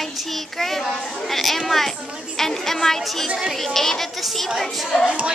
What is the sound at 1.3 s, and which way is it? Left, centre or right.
A woman's voice, centre.